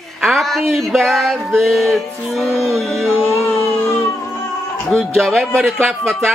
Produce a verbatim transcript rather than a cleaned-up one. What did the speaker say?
Happy birthday to you. Good job. Everybody clap for.